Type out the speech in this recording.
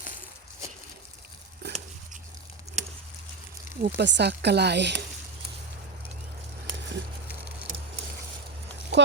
อุปสรรคก็หลาย